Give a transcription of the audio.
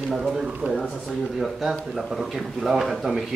Coordinador del grupo de danza Sueños de Libertad de la parroquia Cutuglagua, Cantón Mejía.